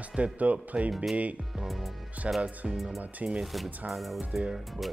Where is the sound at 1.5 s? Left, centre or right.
Centre.